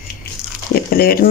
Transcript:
ये प्लेट में।